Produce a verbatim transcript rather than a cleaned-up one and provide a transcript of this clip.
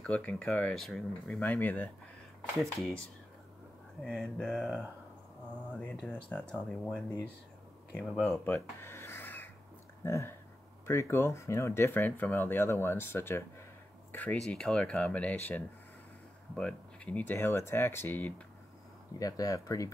Looking cars remind me of the fifties, and uh, uh, the internet's not telling me when these came about, but eh, pretty cool, you know, different from all the other ones. Such a crazy color combination. But if you need to hail a taxi, you'd, you'd have to have pretty